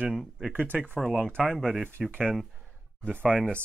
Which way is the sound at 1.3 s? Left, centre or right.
Centre.